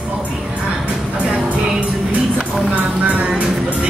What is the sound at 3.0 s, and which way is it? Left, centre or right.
Music, right.